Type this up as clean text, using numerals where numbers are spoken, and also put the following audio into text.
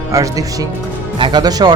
অর্শদীপ সিং, একাদশে।